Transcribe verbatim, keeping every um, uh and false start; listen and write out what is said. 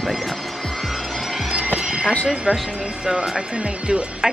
But yeah. Ashley's rushing me, so I couldn't do I.